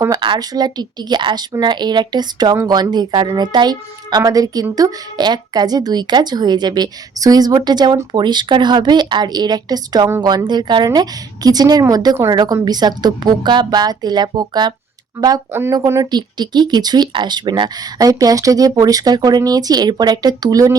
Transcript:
আরশোলা টিকটিকি আসবে না এর একটা স্ট্রং গন্ধের কারণে। তাই আমাদের কিন্তু এক কাজে দুই কাজ হয়ে যাবে। সুইচ বোর্ডটা যেমন পরিষ্কার হবে, আর এর একটা স্ট্রং গন্ধের কারণে কিচেনের মধ্যে কোনো রকম বিষাক্ত পোকা বা তেলাপোকা বা অন্য কোনো টিকটিকি কিছুই আসবে না। আমি পেঁয়াজটা দিয়ে পরিষ্কার করে নিয়েছি। এরপর একটা তুলো।